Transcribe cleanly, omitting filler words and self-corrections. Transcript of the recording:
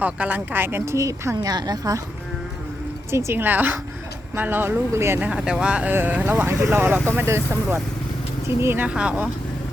ออกกำลังกายกันที่พังงานะคะ จริงๆแล้ว มารอลูกเรียนนะคะ แต่ว่าระหว่างที่รอเราก็มาเดินสำรวจ ที่นี่นะคะว่า